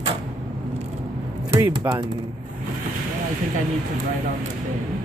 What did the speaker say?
Three bun. I think I need to write on the thing.